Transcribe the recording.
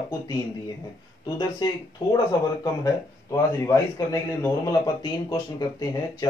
आपको 3 दिए हैं, तो उधर से थोड़ा सा वर्क कम है। तो आज रिवाइज करने के लिए नॉर्मल आप 3 क्वेश्चन करते हैं।